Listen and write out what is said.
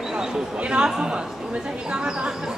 Genau sowas. Und wenn sie hingegangen, da haben sie